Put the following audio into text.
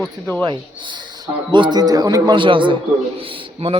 বস্তিতে ভাই, বস্তিতে অনেক মানুষ আছে মনে।